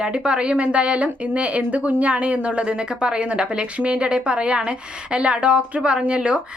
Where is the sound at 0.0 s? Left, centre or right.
Right.